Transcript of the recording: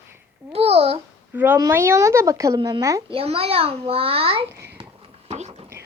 Bu. Romayon'a da bakalım hemen. Yamalan var.